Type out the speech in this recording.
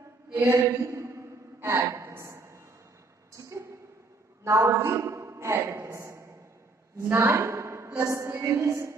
Here we add this. Okay? Now we add this. 9 plus 7 is